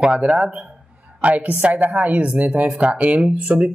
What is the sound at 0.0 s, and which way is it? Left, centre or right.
A woman's voice, right.